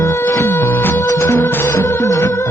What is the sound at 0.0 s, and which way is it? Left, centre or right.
Music, left.